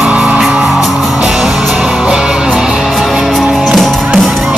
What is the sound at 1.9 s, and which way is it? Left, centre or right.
Music, centre.